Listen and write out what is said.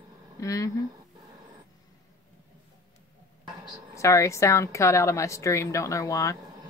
Mm-hmm. Sorry, sound cut out of my stream, don't know why.